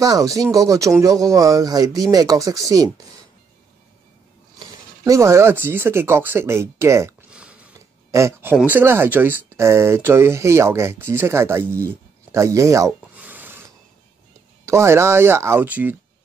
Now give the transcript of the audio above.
翻頭先嗰個中咗嗰個係啲咩角色先？呢個係一個紫色嘅角色嚟嘅。紅色咧係最稀有嘅，紫色係第二稀有，都係啦，因為咬住。